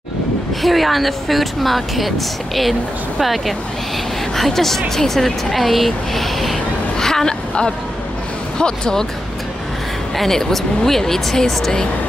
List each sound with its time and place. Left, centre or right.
0.6 s speech: centre
7.0 s a sound: centre
8.5 s speech: centre
10.1 s speech: centre